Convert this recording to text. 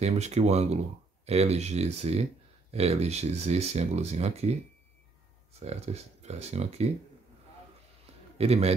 Temos que o ângulo LGZ, esse ângulozinho aqui, certo? Esse pedacinho aqui, ele mede